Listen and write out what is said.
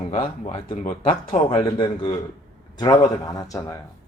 뭐 하여튼 뭐 닥터 관련된 그 드라마들 많았잖아요.